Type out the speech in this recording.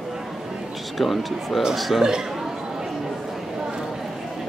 Just going too fast, though.